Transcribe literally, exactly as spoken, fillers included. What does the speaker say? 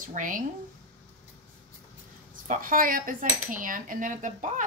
Ring as high up as I can, and then at the bottom.